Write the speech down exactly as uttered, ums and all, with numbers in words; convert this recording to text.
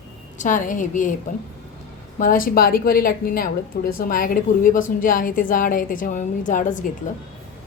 छान आहे, हेवी आहे पण. मला अशी बारीकवाली लाटणी नाही आवडत. थोडंसं माझ्याकडे पूर्वीपासून जे आहे ते जाड आहे, त्याच्यामुळे मी जाडच घेतलं.